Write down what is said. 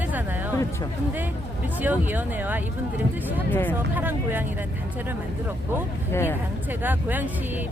되잖아요. 그렇죠. 근데 우리 지역위원회와 이분들의 뜻이 합쳐서 파란 고양이라는 단체를 만들었고 네. 이 단체가 고양시